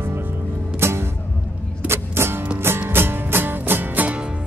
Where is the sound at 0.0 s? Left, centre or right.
Right.